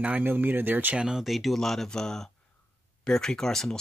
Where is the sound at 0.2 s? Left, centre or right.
Right.